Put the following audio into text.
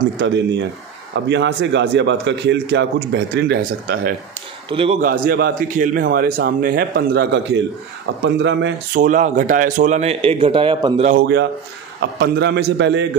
प्राथमिकता देनी है। अब यहाँ से गाज़ियाबाद का खेल क्या कुछ बेहतरीन रह सकता है। तो देखो गाज़ियाबाद के खेल में हमारे सामने है 15 का खेल। अब 15 में 16 घटाया, 16 ने 1 घटाया 15 हो गया। अब 15 में से पहले